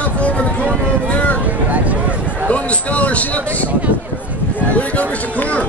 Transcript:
Over in the corner over there. Going to scholarships. Way to go, Mr. Corner.